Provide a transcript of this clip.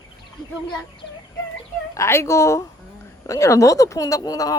아이고. 은유라 너도 퐁당퐁당.